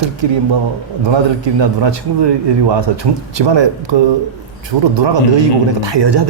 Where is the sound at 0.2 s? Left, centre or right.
Right.